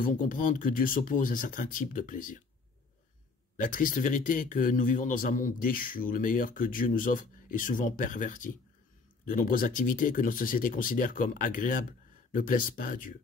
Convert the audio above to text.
Devons comprendre que Dieu s'oppose à certains types de plaisirs. La triste vérité est que nous vivons dans un monde déchu où le meilleur que Dieu nous offre est souvent perverti. De nombreuses activités que notre société considère comme agréables ne plaisent pas à Dieu.